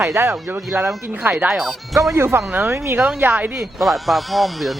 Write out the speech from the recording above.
ข่ได้เหรอผมจะมากินร้านนั้นกินไข่ได้เหรอ ก็มาอยู่ฝั่งนั้นไม่มีก็ต้องย้ายดิ ตลาดปลาพ่อมอยู่ตรง